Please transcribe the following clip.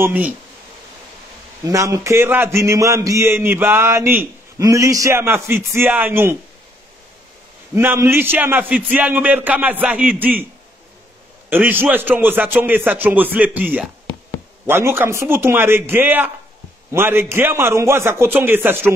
Namkeradhi nimwambiyeni pvani, mlishe ya mafitsi yanyu. Na mlishe ya mafitsi yanyu be rika mazahidi. Ridjuwe zitrongo zatsongesa trongo zile pia. Wanyu kamsubutu mwaregea, mwaregea mwarongoa zakotsongesa zitrongo.